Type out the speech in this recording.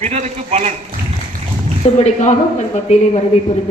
பிறருக்கு பலன். படிக்காக உங்கள் மத்தியிலே வருகை புரிந்து.